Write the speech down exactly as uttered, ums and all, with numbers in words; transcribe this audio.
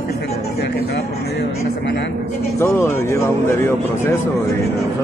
Se, se agendaba por medio de una semana antes. Todo lleva un debido proceso y nosotros